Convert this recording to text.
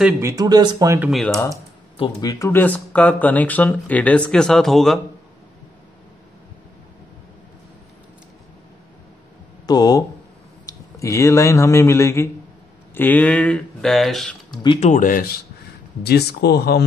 B2 dash point मिला तो B2 dash का connection A dash के साथ होगा, तो ये लाइन हमें मिलेगी A dash B2 dash, जिसको हम।